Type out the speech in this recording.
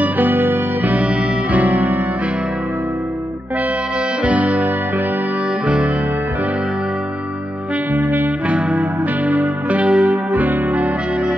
(no speech)